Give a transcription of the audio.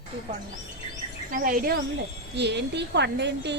ఈ కొండ నాకు ఐడియా ఉంది. ఏంటి ఈ కొండ ఏంటి?